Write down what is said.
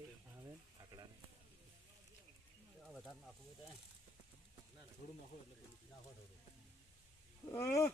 આવે. આકડાને. આ વધારે નાખવું હોય તો થોડું નાખો એટલે નાખો થોડું.